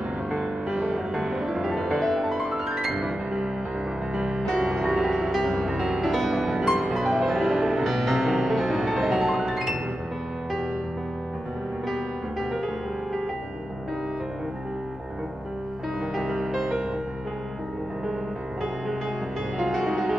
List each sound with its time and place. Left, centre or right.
0.3 s music: centre
4.6 s music: centre
16.2 s music: centre
19.6 s music: centre